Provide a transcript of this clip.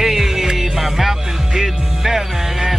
Hey, my mouth is getting better.